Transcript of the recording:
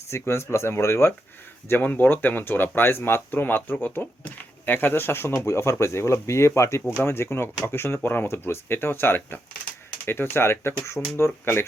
Sequence plus embroidery work, যেমন বড় তেমন চওড়া। প্রাইস মাত্র মাত্র কত? 1790 offer price. এগুলো বিয়ে পার্টি প্রোগ্রামে যে কোনো অকেশনে পরার মতো ড্রেস। এটা হচ্ছে আরেকটা খুব সুন্দর কালেকশন।